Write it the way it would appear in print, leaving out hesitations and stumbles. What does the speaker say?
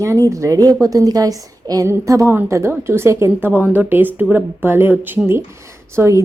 Biryani ready అయిపోతుంది guys. ఎంత బాగుంటుందో చూసాక ఎంత బాగుందో, టేస్ట్ కూడా భలే వచ్చింది. సో.